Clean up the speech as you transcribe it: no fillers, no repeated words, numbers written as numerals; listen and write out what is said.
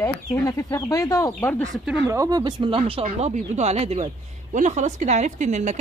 لقيت هنا في فراخ بيضة برده سبت لهم رقوبه، بسم الله ما شاء الله بيبيضوا عليها دلوقتي. وأنا خلاص كده عرفت ان المكان.